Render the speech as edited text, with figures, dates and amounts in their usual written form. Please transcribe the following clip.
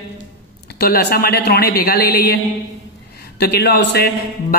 તો લસા માટે ત્રણેય ભેગા લઈ લઈએ તો કેટલો આવશે?